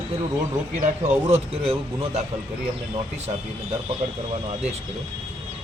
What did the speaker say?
કર્યું, રોડ રોકી રાખ્યો, અવરોધ કર્યો, એવો ગુનો દાખલ કરી એમને નોટિસ આપી અને ધરપકડ કરવાનો આદેશ કર્યો.